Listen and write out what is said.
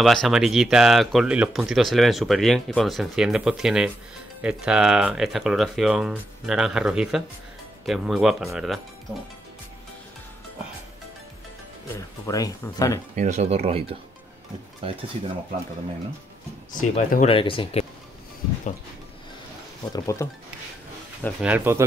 Base amarillita y los puntitos se le ven súper bien, y cuando se enciende pues tiene esta coloración naranja rojiza, que es muy guapa, la verdad. Toma. Pues por ahí, Manzane. Mira esos dos rojitos. Para este sí tenemos planta también, ¿no? Sí, para este juraré que sí. Que... Toma. Otro poto. Al final el poto.